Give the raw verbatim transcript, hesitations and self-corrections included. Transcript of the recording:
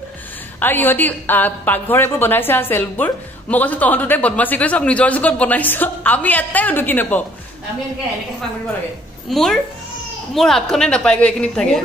আৰু ইহঁতি পাকঘৰ এইবোৰ বনাইছে, চেল্ফবোৰ। মই কৈছো, তহঁত দুটাই বদমাচি কৰি চব নিজৰ জোখত বনাইছ, আমি এটাইও ঢুকি নাপাওঁ। আমি এনেকে এনেকে কৰিব লাগে। মোৰ মোৰ হাতখনে নাপায়গৈ, এইখিনিত থাকে।